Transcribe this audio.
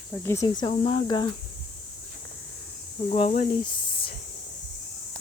Pagising sa umaga, magwawalis.